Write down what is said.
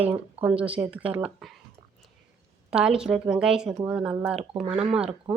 கொஞ்சம் சேர்த்துக்கரலாம். தாளிக்கிறதுக்கு வெங்காயம் சேர்க்கும்போது நல்லாயிருக்கும், மணமாக இருக்கும்.